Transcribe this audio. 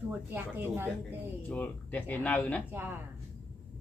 ជួលផ្ទះគេនៅទេ ជួលផ្ទះគេនៅណា ចា។